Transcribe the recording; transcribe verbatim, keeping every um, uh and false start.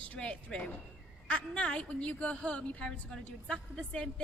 Straight through. At night, when you go home, your parents are gonna do exactly the same thing.